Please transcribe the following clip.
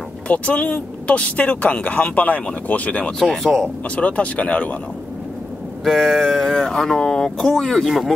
ポツンとしてる感が半端ないもんね、公衆電話ってね。そうそう。まあ、それは確かにあるわな。で、こういう今も。